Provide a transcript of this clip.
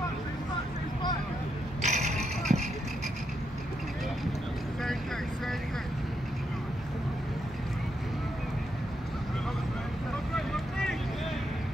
Same thing, same thing.